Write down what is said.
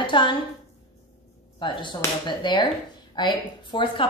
A ton, but just a little bit there. All right, 4th cup.